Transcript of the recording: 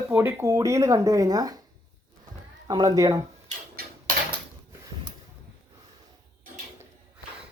പൊടി കൂടിയെന്ന് കണ്ടു കഴിഞ്ഞാൽ നമ്മളെന്ത് ചെയ്യണം?